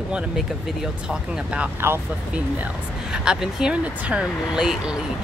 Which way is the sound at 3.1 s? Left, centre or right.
Centre.